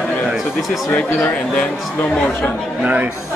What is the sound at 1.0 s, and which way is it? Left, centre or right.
Speech, left.